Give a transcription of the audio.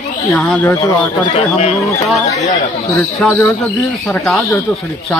यहाँ जो है तो आकर के हम लोगों का सुरक्षा जो है तो दी, सरकार जो है तो सुरक्षा।